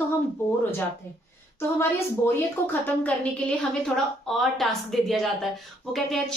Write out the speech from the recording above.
तो हम बोर हो जाते हैं। तो हमारी इस बोरियत को खत्म करने के लिए हमें थोड़ा और टास्क दे दिया जाता है। वो कहते हैं।